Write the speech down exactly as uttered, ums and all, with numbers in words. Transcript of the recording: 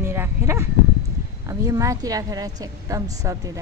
राखेर अब यो माथि राखेर चाहिँ एकदम सब्जी।